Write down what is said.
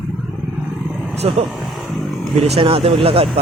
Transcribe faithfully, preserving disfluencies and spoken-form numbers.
So, bilisan natin maglakad.